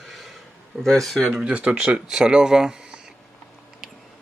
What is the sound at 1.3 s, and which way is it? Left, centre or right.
Speech, centre.